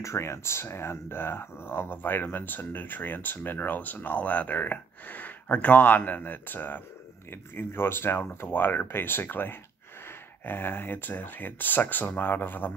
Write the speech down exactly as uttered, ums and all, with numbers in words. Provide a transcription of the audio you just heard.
Nutrients and uh, all the vitamins and nutrients and minerals and all that are are gone, and it, uh, it, it goes down with the water basically. Uh, it, it, it sucks them out of them.